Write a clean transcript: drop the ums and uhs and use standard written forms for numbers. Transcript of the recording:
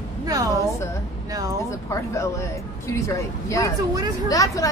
No. Hermosa No. is a part of LA. Cutie's right. Yeah. Wait, so what is her? That's what I